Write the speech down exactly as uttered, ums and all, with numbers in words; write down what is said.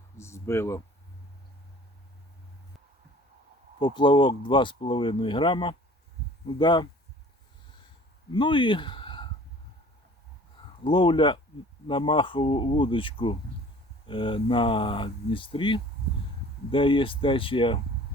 Збило. Поплавок два з половиною грама. Да. Ну і ловля на махову вудочку е, на Дністрі, де є течія.